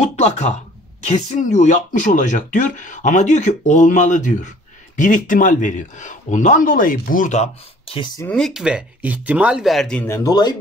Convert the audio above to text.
Mutlaka, kesin diyor, yapmış olacak diyor. Ama diyor ki olmalı diyor. Bir ihtimal veriyor. Ondan dolayı burada kesinlik ve ihtimal verdiğinden dolayı.